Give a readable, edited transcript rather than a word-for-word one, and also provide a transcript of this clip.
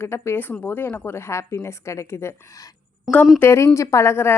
கிட்ட பேசும்போது எனக்கு ஒரு ஹாப்பினஸ் கிடைக்கிது. முகம் தெரிஞ்சு பழகுற.